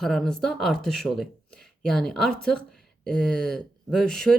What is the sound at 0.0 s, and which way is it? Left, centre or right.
Speech, centre.